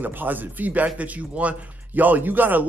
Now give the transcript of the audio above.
The positive feedback that you want. Y'all, you gotta